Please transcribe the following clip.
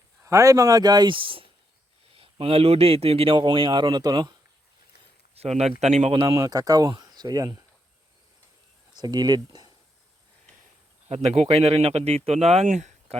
Hi mga guys! Mga lodi, ito yung ginawa ko ngayong araw na to, no? So nagtanim ako ng mga kakao. So ayan. Sa gilid. At naghukay na rin ako dito ng